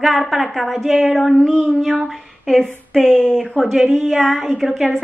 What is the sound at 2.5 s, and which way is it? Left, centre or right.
A woman's voice, centre.